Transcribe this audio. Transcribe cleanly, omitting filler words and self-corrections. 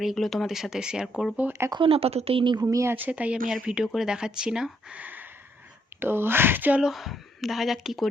এগুলো তোমাদের সাথে শেয়ার করব। এখন আপাতত ইনি ঘুমিয়ে আছে, তাই আমি আর ভিডিও করে দেখাচ্ছি না। তো চলো দেখা যাক কী করি।